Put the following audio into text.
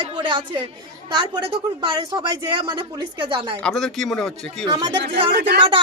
পড়ে আছে। তারপরে তখন সবাই যেয়ে মানে পুলিশকে জানায়। আপনাদের কি মনে হচ্ছে কি হয়েছে? আমাদের মার্ডার।